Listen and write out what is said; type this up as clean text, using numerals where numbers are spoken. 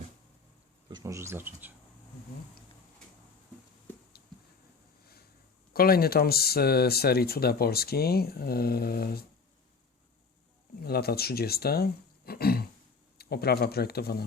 To już możesz zacząć. Kolejny tom z serii Cuda Polski, lata 30. Oprawa projektowana